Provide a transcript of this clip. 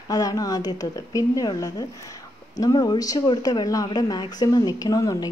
അതാണ് ആദ്യത്തത്. പിന്നെ ഉള്ളത്, നമ്മൾ ഒഴിച്ചു കൊടുത്ത വെള്ളം അവിടെ മാക്സിമം നിൽക്കണമെന്നുണ്ടെങ്കിൽ.